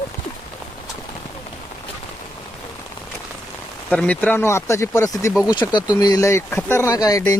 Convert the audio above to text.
तर मित्रांनो, आताची परिस्थिती बघू शकता तुम्ही, लय खतरनाक आहे.